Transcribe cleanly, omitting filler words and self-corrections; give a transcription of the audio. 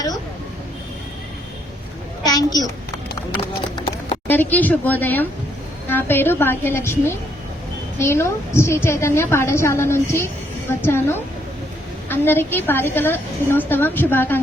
Thank you. అందరికీ శుభోదయం. నా పేరు భాగ్యలక్ష్మి. నేను శ్రీ చైతన్య పాఠశాల నుంచి వచ్చాను. అందరికీ బాలికల దినోత్సవం శుభాకాంక్షలు.